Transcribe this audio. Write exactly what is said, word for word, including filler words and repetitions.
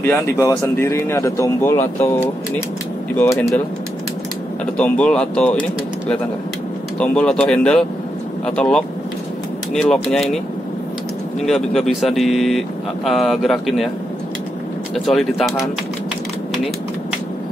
Kemudian di bawah sendiri ini ada tombol atau ini di bawah handle ada tombol atau ini nih, kelihatan nggak? Tombol atau handle atau lock. Ini locknya ini, ini nggak nggak bisa digerakin ya, kecuali ditahan ini.